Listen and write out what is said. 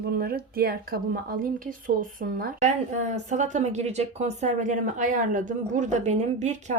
Bunları diğer kabıma alayım ki soğusunlar. Ben salatama girecek konservelerimi ayarladım. Burada benim bir